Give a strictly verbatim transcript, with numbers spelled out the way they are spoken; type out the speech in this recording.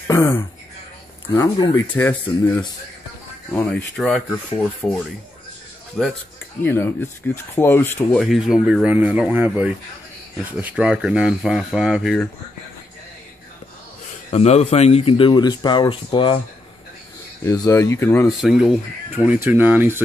Now I'm gonna be testing this on a Striker four forty. So that's, you know, it's, it's close to what he's gonna be running. I don't have a, a Striker nine five five here. Another thing you can do with this power supply is uh, you can run a single twenty-two ninety,